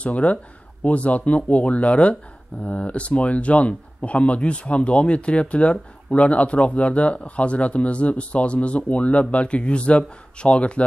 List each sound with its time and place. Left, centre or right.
0.0 s speech: left